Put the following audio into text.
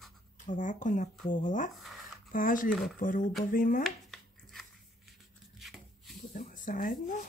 Ovako na pola, pažljivo po rubovima. Budemo zajedno.